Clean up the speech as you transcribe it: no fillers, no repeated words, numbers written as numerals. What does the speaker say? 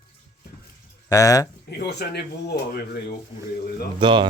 Е? Його ще не було, а ми вже його курили, да? Да.